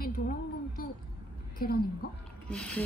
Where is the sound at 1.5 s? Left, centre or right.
Left.